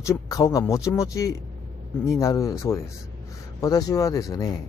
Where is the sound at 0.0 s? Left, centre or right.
Centre.